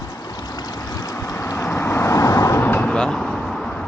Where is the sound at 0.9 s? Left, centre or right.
Left.